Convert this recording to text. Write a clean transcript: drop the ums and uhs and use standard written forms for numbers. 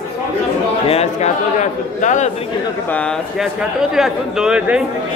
Reais 14, reais Dala Drinks no Bar. Reais 14, reais 2, hein?